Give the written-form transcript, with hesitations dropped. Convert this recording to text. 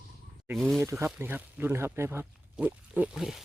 อย่างนี้ดูครับนี่ครับรุ่นครับได้ครับอุ้ยอุ้ยอุ้ย